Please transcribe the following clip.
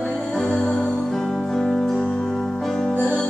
Will. The